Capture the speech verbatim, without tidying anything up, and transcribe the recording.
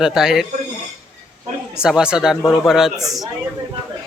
करत आहेत. सभासदांबरोबरच.